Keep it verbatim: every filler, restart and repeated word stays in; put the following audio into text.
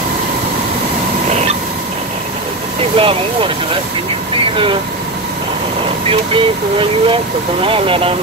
Keep out in water, 'cause that, can you see the steel beam from where you at? Because from where I'm at, I'm